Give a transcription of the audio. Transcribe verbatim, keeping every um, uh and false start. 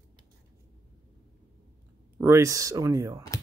Royce O'Neale.